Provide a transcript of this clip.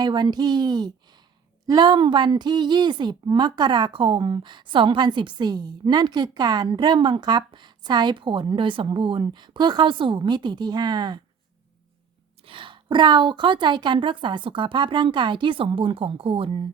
วันที่ เริ่มวันที่ 20 มกราคม 2014 นั่นคือการเริ่มบังคับใช้ผลโดยสมบูรณ์เพื่อเข้าสู่มิติที่ 5 เราเข้าใจการรักษาสุขภาพร่างกายที่สมบูรณ์ของคุณ